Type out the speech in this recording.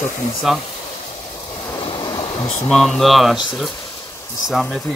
Çok insan Müslümanlığı araştırıp İslamiyet'e.